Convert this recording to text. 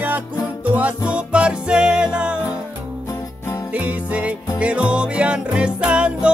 Junto a su parcela, dicen que lo vean rezando.